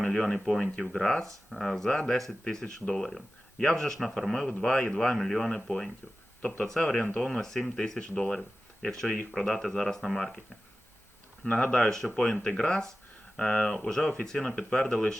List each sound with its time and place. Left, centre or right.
0.0 s speech: centre
11.4 s speech: left
11.8 s speech: centre